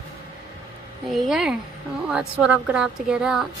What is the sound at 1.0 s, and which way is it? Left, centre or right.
A woman's voice, centre.